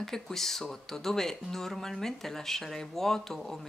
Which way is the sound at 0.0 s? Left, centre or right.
Centre.